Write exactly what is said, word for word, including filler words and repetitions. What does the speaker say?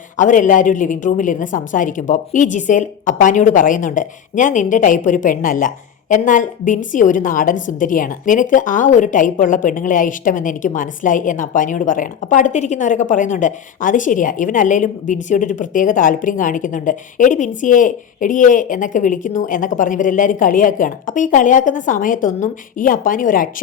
അവരെല്ലാവരും ലിവിങ് റൂമിലിരുന്ന് സംസാരിക്കുമ്പോൾ ഈ ജിസേൽ അപ്പാനിയോട് പറയുന്നുണ്ട്, ഞാൻ നിന്റെ ടൈപ്പ് ഒരു പെണ്ണല്ല, എന്നാൽ ബിൻസി ഒരു നാടൻ സുന്ദരിയാണ്, നിനക്ക് ആ ഒരു ടൈപ്പുള്ള പെണ്ണുങ്ങളെയായി ഇഷ്ടമെന്ന് എനിക്ക് മനസ്സിലായി എന്ന് അപ്പാനിയോട് പറയണം. അപ്പോൾ അടുത്തിരിക്കുന്നവരൊക്കെ പറയുന്നുണ്ട്, അത് ശരിയാ, ഇവനല്ലേലും ബിൻസിയോട് ഒരു പ്രത്യേക താല്പര്യം കാണിക്കുന്നുണ്ട്, എടി ബിൻസിയെ എടിയേ എന്നൊക്കെ വിളിക്കുന്നു എന്നൊക്കെ പറഞ്ഞ് ഇവരെല്ലാവരും കളിയാക്കുകയാണ്. അപ്പോൾ ഈ കളിയാക്കുന്ന സമയത്തൊന്നും ഈ അപ്പാനി ഒരു അക്ഷരം